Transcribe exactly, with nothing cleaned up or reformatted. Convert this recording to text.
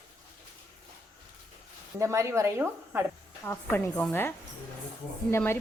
இந்த மாதிரி வரையும் அடுப்பு ஆஃப் பண்ணிக்கோங்க. இந்த மாதிரி.